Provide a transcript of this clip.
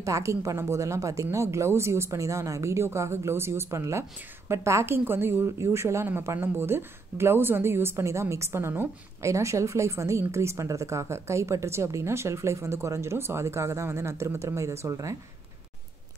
Packing பண்ணும்போதெல்லாம் பார்த்திங்கன்னா gloves use பண்ணி தான், நான் வீடியோக்காக க்ளவுஸ் யூஸ் பண்ணல, பட் பேக்கிங்க்கு வந்து யூஸ்வலாக நம்ம பண்ணும்போது க்ளவுஸ் வந்து யூஸ் பண்ணி தான் மிக்ஸ் பண்ணணும். ஏன்னா ஷெல்ஃப் லைஃப் வந்து இன்க்ரீஸ் பண்ணுறதுக்காக. கைப்பற்றுச்சு அப்படின்னா ஷெல்ஃப் லைஃப் வந்து குறைஞ்சிரும். ஸோ அதுக்காக தான் வந்து நான் திரும்ப திரும்ப இதை சொல்கிறேன்.